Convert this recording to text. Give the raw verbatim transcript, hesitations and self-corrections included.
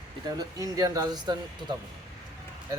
এটা হলো ইন্ডিয়ান রাজস্থান তোতাপুরি।